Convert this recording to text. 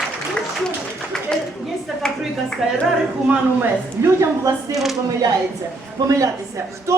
Ну що ж, є така приказка «Errare humanum est». Людям властиво помилятися. Хто